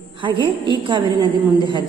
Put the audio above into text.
ಹಾಗೆ ಈ ಕಾವೇರಿ ನದಿ ಮುಂದೆ ಹರಿದು.